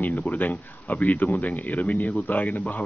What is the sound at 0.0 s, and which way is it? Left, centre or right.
Speech, left.